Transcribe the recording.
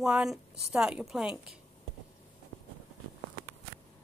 1. Start your plank.